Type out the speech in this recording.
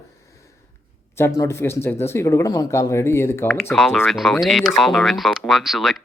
Chat notification check చేసుకుని ఇక్కడ కూడా మనం కాలర్ ఐడి ఏది కావాలో చెక్ చేసుకోవాలి. Caller info నేనేం T. Caller చేసుకున్నాను? Info 1 select.